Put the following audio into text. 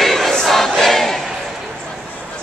Something.